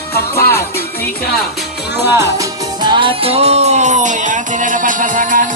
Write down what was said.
4, 3, 2, 1. Yang tidak dapat pasangan.